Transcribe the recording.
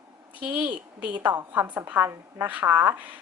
ที่ดีต่อความสัมพันธ์นะคะ